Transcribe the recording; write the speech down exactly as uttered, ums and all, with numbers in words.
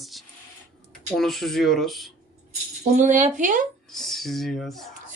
Onu süzüyoruz. Unu ne yapıyor? Süzüyoruz.